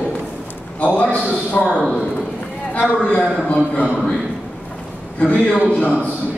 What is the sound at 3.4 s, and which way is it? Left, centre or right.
Speech, left.